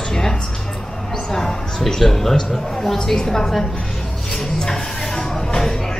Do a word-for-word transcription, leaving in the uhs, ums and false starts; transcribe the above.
Yet. So, Tastes really nice, though. You want to taste the batter?